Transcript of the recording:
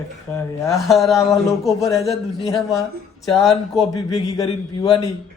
યાર, આવા લોકો પર છે દુનિયામાં ચા ને કોફી ભેગી કરીને પીવાની.